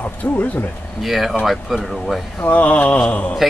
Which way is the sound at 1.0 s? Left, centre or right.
Centre.